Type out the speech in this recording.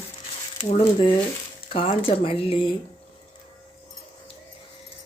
உளுந்து, காஞ்ச மல்லி.